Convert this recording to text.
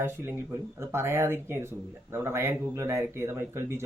ആവശ്യമില്ലെങ്കിൽ പോലും അത് പറയാതിരിക്കാൻ ഒരു സുഖമില്ല. നമ്മുടെ Ryan Coogler direct ചെയ്ത മൈക്കിൾ ബി.